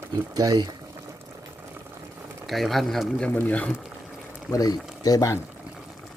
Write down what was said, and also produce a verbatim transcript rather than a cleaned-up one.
ใจ ไก่พันธุ์ครับ มันจังบ่เหนียว บ่ได้ใจบ้าน